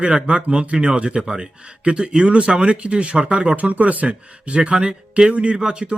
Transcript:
এক ভাগ মন্ত্রী নেওয়া যেতে পারে। কিন্তু ইউনূস এমন একটি সরকার গঠন করেছেন যেখানে কেউ নির্বাচিত।